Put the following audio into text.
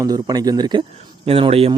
வந்து விற்பனைக்கு வந்திருக்கு. இதனுடைய